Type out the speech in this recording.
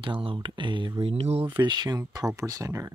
Download a Renewal Vision ProPresenter.